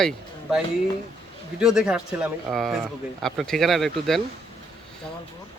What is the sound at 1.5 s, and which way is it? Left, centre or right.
Speech, centre.